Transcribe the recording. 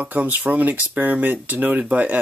Outcomes from an experiment denoted by